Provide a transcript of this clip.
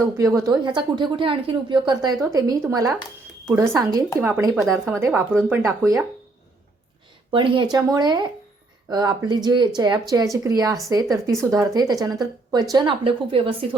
उपयोग होतो. ह्याचा कुठे कुठे आणखीन उपयोग करता येतो ते मी तुम्हाला पुढं सांगेन किंवा आपण हे पदार्थामध्ये वापरून पण दाखवूया. पण ह्याच्यामुळे आपली जी चयापचयाची क्रिया असते तर ती सुधारते. त्याच्यानंतर पचन आपलं खूप व्यवस्थित.